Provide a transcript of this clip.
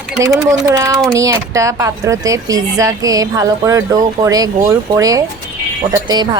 দেখুন বন্ধুরা, উনি একটা পাত্রতে পিৎজাকে ভালো করে ডো করে গোল করে ওটাতে।